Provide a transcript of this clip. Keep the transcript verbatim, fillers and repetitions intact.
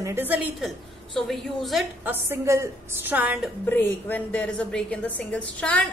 It is a lethal. So we use it a single strand break when there is a break in the single strand.